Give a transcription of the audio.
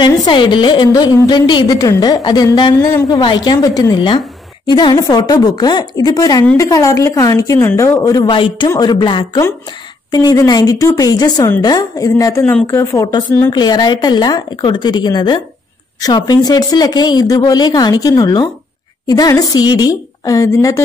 Front സൈഡിൽ എന്തോ imprint ചെയ്തിട്ടുണ്ട്, അതെന്താണെന്ന് നമുക്ക് വായിക്കാൻ പറ്റുന്നില്ല. ഇതാണ് ഫോട്ടോ ബുക്ക്. ഇതിപ്പോ രണ്ട് കളറിൽ കാണിക്കുന്നുണ്ട്, ഒരു വൈറ്റും ഒരു ബ്ലാക്കും. പിന്നെ ഇത് 92 പേജസ് ഉണ്ട്. ഇതിന്റെ അകത്ത് നമുക്ക് ഫോട്ടോസ് ഒന്നും ക്ലിയർ ആയിട്ടല്ല കൊടുത്തിരിക്കുന്നത്. ഷോപ്പിംഗ് സൈറ്റ്സിലൊക്കെ ഇതുപോലെ കാണിക്കുന്നുള്ളൂ. ഇതാണ് CD. ഇതിന്റെ അകത്ത്.